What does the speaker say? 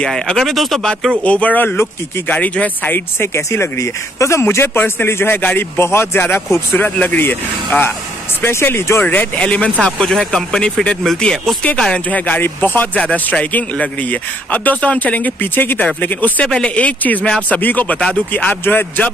है। अगर मैं दोस्तों बात करूं ओवरऑल लुक की कि गाड़ी जो है साइड से कैसी लग रही है, दोस्तों मुझे पर्सनली जो है गाड़ी बहुत ज्यादा खूबसूरत लग रही है। स्पेशली जो रेड एलिमेंट्स आपको जो है कंपनी फिटेड मिलती है उसके कारण जो है गाड़ी बहुत ज्यादा स्ट्राइकिंग लग रही है। अब दोस्तों हम चलेंगे पीछे की तरफ, लेकिन उससे पहले एक चीज मैं आप सभी को बता दूं कि आप जो है जब